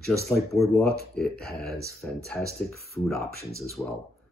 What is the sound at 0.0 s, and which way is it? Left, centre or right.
Speech, centre.